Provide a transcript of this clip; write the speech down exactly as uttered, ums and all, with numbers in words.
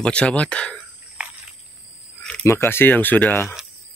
Sahabat-sahabat, makasih yang sudah.